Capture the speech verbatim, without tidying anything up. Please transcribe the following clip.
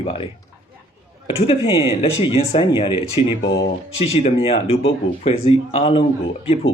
ပါတယ်။အထူးသဖြင့်လက်ရှိရင်ဆိုင်နေရတဲ့အခြေအနေပေါ်ရှိရှိသမျှလူပုဂ္ဂိုလ်ဖွဲ့စည်းအားလုံးကိုအပြစ်ဖို့။